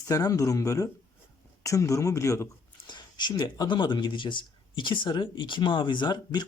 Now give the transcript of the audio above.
İstenen durum bölü tüm durumu biliyorduk. Şimdi adım adım gideceğiz. 2 sarı, 2 mavi zar, 1